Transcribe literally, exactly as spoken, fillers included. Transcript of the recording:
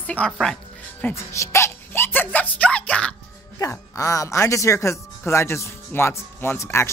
Our friend. Friends. He took the strike up! Um, I'm just here because cause I just want, want some action.